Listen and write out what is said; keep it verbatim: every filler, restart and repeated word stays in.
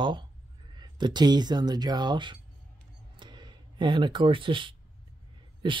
The teeth and the jaws. And of course, this, this